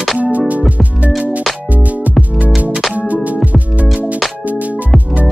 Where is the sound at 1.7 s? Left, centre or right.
Right.